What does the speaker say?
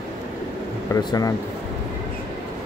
Impresionante.